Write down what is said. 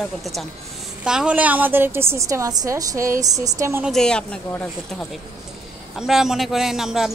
করতে চান, তাহলে আমাদের একটি সিস্টেম আছে, সেই সিস্টেম অনুযায়ী আপনাকে অর্ডার করতে হবে। আমরা মনে করেন আমরা